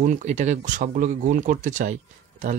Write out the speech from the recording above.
এটাকে সবগুলোকে গুণ করতে চাই, তাহলে।